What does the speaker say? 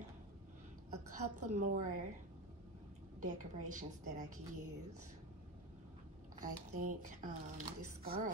A couple more decorations that I could use. I think this scarf.